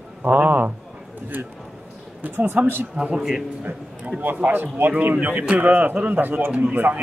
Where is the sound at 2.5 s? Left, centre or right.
Right.